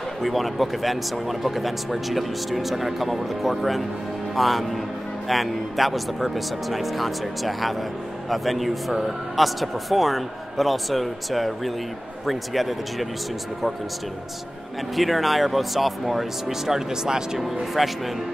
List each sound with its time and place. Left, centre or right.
0.2 s speech: centre
15.0 s speech: centre
17.7 s speech: centre